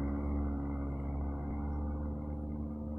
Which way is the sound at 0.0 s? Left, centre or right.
Centre.